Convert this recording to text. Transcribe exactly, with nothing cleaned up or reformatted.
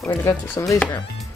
We're gonna go through some of these now.